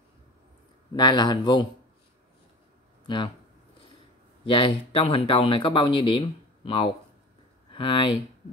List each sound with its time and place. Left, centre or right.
0.9 s a man's voice: centre
4.5 s speech: left